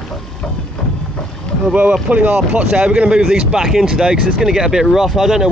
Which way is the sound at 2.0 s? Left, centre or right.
Centre.